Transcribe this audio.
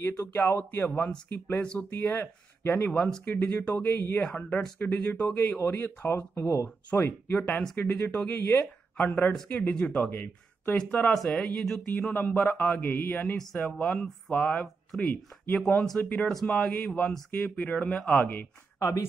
ये तो क्या होती है, वंस की प्लेस होती है, यानी वंस की डिजिट हो गई, ये हंड्रेड्स की डिजिट हो गई, और ये टेंस की डिजिट हो गई, ये हंड्रेड्स की डिजिट हो गई। तो इस तरह से ये जो तीनों नंबर आ गई यानी 7 5 3, ये कौन से पीरियड्स में आ गई, वंस के पीरियड में आ गई। अभी।